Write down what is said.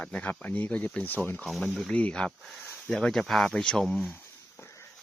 นะครับ อันนี้ก็จะเป็นโซนของมัลเบอรี่ครับ แล้วก็จะพาไปชม